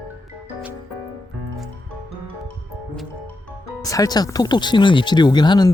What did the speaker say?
살짝 톡톡 치는 입질이 오긴 하는데.